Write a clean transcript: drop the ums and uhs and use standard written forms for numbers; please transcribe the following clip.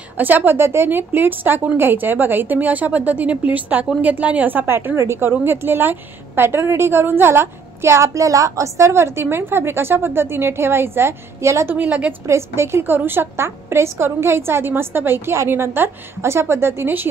अशा पद्धतीने प्लीट्स टाकून घ्यायचे आहे. बघा, इथे मी अशा पद्धतीने प्लीट्स टाकून घेतला आणि असा पॅटर्न रेडी करून घेतलेला आहे. पॅटर्न रेडी करून झाला की आपल्याला अस्तरवरती मेन फॅब्रिक अशा पद्धतीने ठेवायचं आहे. याला तुम्ही लगेच प्रेस देखील करू शकता. प्रेस करून घ्यायचा आधी मस्तपैकी आणि नंतर अशा पद्धतीने.